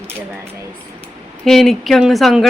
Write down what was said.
എനിക്കങ്ങ് സങ്കടം.